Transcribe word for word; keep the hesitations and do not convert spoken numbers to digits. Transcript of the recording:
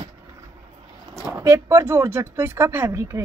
Paper georgette तो इसका fabric.